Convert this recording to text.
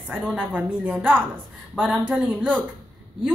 I don't have $1 million. But I'm telling him, look, you